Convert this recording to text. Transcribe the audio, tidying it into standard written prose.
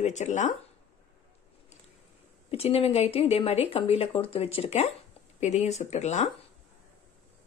வச்சிடலாம். இப்போ சின்ன வெங்காயத்தையும் இதே மாதிரி கம்பியில் கோர்த்து வச்சுருக்கேன். இப்போ இதையும் சுட்டுடலாம்.